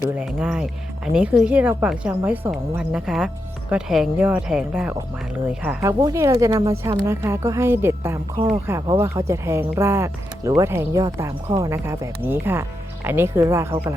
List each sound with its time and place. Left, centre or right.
0.0 s a woman's voice: centre